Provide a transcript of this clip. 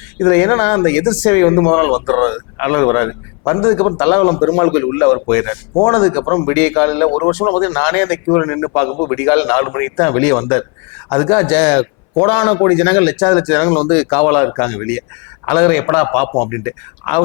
இதுல என்னன்னா, அந்த எதிர் சேவை வந்து முதல் நாள் வந்துடுறாரு, அழகர் வராரு. வந்ததுக்கப்புறம் தல்லாகுளம் பெருமாள் கோயில் உள்ள அவர் போயிடுறாரு. போனதுக்கப்புறம் விடிய காலையில் ஒரு வருஷம் பார்த்தீங்கன்னா நானே அந்த கியூவில் நின்று பார்க்கும்போது விடிகாலை 4 மணிக்கு தான் வெளியே வந்தார். அதுக்காக கோடான கோடி ஜனங்கள், லட்சாதி லட்ச ஜனங்கள் வந்து காவலாக இருக்காங்க வெளியே, அழகரை எப்படா பார்ப்போம் அப்படின்ட்டு.